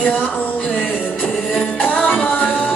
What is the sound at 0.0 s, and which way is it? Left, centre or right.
Music, left.